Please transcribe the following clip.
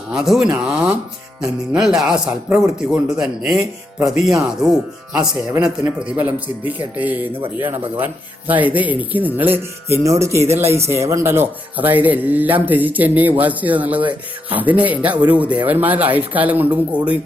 സാധുനാ നിങ്ങളുടെ ആ സൽപ്രവൃത്തി കൊണ്ട് തന്നെ പ്രതിയാതു ആ സേവനത്തിന് പ്രതിഫലം സിദ്ധിക്കട്ടെ എന്ന് പറയുകയാണ് ഭഗവാൻ. അതായത് എനിക്ക് നിങ്ങൾ എന്നോട് ചെയ്തുള്ള ഈ സേവ ഉണ്ടല്ലോ, അതായത് എല്ലാം ത്യജിച്ച് എന്നെ ഉപാസിച്ചതെന്നുള്ളത്, അതിന് എന്റെ ഒരു ദേവന്മാരുടെ ആയുഷ്കാലം കൊണ്ടും കൂടി.